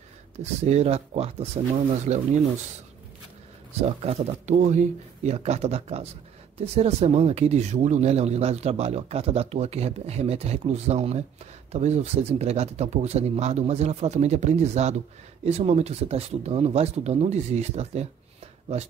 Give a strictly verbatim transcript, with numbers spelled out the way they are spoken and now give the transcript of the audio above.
Terceira, quarta semana, leoninos. Essa é a carta da torre e a carta da casa. Terceira semana aqui de julho, né, Leonino, lá do trabalho. A carta da torre aqui remete à reclusão, né? Talvez você desempregado está um pouco desanimado, mas ela fala também de aprendizado. Esse é o momento que você está estudando, vai estudando, não desista até. Vai.